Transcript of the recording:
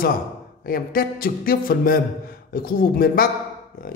Sở, anh em test trực tiếp phần mềm ở khu vực miền Bắc.